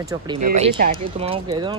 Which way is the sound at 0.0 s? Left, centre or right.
Centre.